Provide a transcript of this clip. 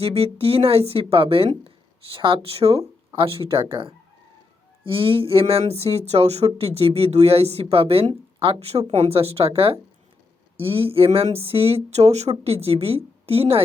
GB 3 আইসি পাবেন 780 টাকা। eMMC 64 GB 2 আইসি পাবেন 850 টাকা। eMMC 64 GB 3।